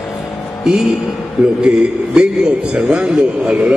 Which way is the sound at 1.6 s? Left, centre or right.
Centre.